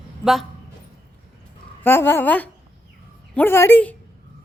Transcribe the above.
വാ വാ വാ വാ മോള് വാടി.